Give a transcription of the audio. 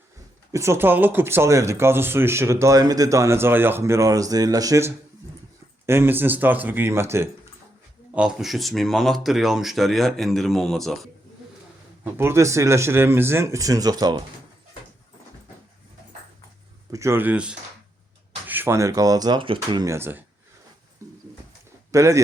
Üç otaqlı kupçalı evdir. Qazı, su, işığı daimidir. Dayanacağa yaxın bir ərazidə yerləşir. Evimizin start qiyməti 63 min manatdır. Real müştəriyə endirim olunacaq. Burada isə yerləşir evimizin üçüncü otağı. Bu gördüyünüz şifoner qalacaq, götürülməyəcək. Belə deyək.